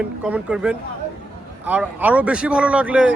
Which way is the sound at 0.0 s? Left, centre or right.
Centre.